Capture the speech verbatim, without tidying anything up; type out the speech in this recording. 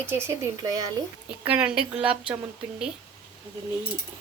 చేసి దీంట్లో వేయాలి. ఇక్కడండి గులాబ్ జామున్ పిండి. ఇది నెయ్యి.